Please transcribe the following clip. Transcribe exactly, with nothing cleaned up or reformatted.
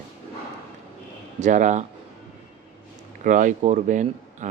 যারা ক্রয় করবেন।